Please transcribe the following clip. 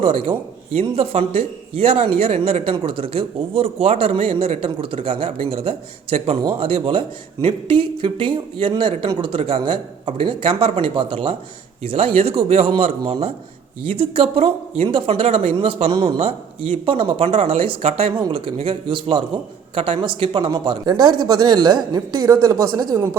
வரைக்கும் இந்த fund year on year என்ன ரிட்டர்ன் கொடுத்துருக்கு, ஒவ்வொரு குவார்ட்டருமே என்ன ரிட்டர்ன் கொடுத்துருக்காங்க அப்படிங்கிறத செக் பண்ணுவோம். அதே போல் நிஃப்டி 50 என்ன ரிட்டர்ன் கொடுத்துருக்காங்க அப்படின்னு கம்பேர் பண்ணி பார்த்துடலாம். இதெல்லாம் எதுக்கு உபயோகமாக இருக்குமான்னா, இதுக்கப்புறம் இந்த ஃபண்டில் நம்ம இன்வெஸ்ட் பண்ணணும்னா இப்போ நம்ம பண்ணுற அனலைஸ் கட்டாயமாக உங்களுக்கு மிக யூஸ்ஃபுல்லாக இருக்கும். கட்டாயமாக ஸ்கிப் பண்ணாமல் பாருங்கள். 2017இல் நிஃப்டி 27%, இவங்க.